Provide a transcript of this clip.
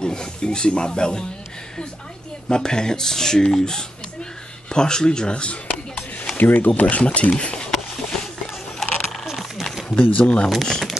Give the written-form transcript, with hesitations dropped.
You can see my belly, my pants, shoes, partially dressed. Get ready to go brush my teeth. These are levels.